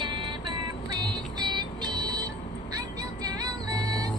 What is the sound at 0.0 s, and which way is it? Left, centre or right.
Music, centre.